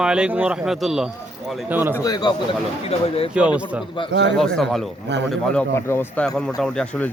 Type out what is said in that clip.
আলাইকুম রহমতুল্লাহ। কেমন আছেন? কি অবস্থা? অবস্থা ভালো, মোটামুটি ভালো। পাটের অবস্থা এখন মোটামুটি আসলে।